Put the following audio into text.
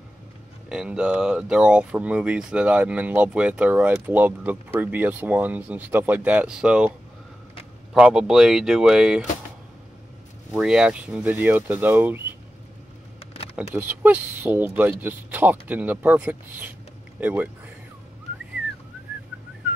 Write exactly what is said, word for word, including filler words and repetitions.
And, uh, they're all for movies that I'm in love with or I've loved the previous ones and stuff like that. So, probably do a reaction video to those. I just whistled, I just talked in the perfect, it went.